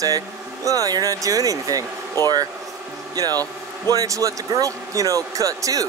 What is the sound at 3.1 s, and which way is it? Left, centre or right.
Speech, right.